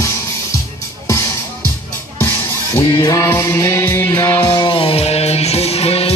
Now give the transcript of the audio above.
We don't need no education.